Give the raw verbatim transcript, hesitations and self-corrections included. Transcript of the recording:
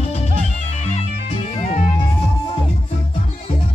(no speech)